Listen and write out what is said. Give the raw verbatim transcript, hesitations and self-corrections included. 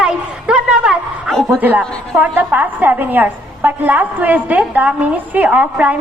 ধন্যবাদ। Upazila for the past seven years. But last Wednesday, the Ministry of Primary